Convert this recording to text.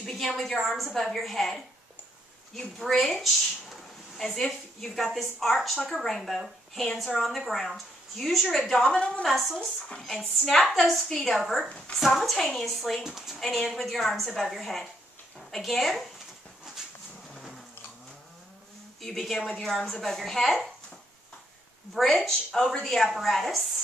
You begin with your arms above your head. You bridge as if you've got this arch like a rainbow. Hands are on the ground. Use your abdominal muscles and snap those feet over simultaneously and end with your arms above your head. Again, you begin with your arms above your head. Bridge over the apparatus.